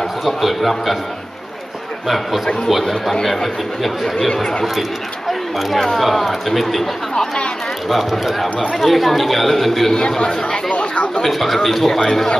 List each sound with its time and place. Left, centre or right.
0.2 s speech: centre
2.0 s speech: centre
5.6 s speech: centre
7.9 s speech: centre
9.9 s speech: centre
11.2 s speech: centre